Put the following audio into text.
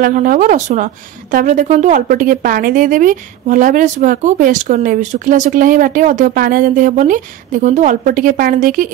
ଖଣ୍ଡ ହେବ ରସୁଣ। ତାପରେ ଦେଖନ୍ତୁ, ଅଳ୍ପ ଟିକେ ପାଣି ଦେଇଦେବି, ଭଲ ଭାବରେ ତାକୁ ପେଷ୍ଟ କରିନେବି। ଶୁଖିଲା ଶୁଖିଲା ହିଁ ବାଟିବେ, ଅଧିକ ପାଣିଆ ଯେମିତି ହେବନି। ଦେଖନ୍ତୁ, ଅଳ୍ପ ଟିକେ ପାଣି ଦେଇକି।